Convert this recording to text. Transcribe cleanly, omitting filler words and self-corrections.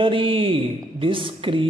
Discretionary.